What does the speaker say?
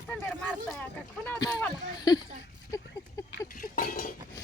मारताय का खुणावताय मला?